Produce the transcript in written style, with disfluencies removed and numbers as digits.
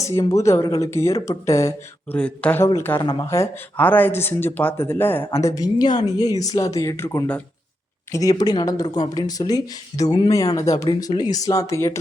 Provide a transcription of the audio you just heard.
செய்யும்போது அவர்களுக்கு ஏற்பட்ட ஒரு தகவல் காரணமாக ஆராய்ச்சி செஞ்சு பார்த்ததில் அந்த விஞ்ஞானியே இஸ்லாத்தை ஏற்றுக்கொண்டார். இது எப்படி நடந்திருக்கும் அப்படின்னு சொல்லி, இது உண்மையானது அப்படின்னு சொல்லி இஸ்லாத்தை ஏற்று.